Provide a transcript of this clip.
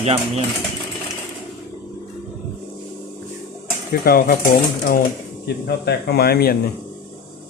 ย่ำเมียน คือเก่าครับผมเอากินข้าวแตกข้าวไม้เมียนนี่